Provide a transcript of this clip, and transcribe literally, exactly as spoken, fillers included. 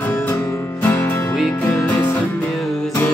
You. We could listen music.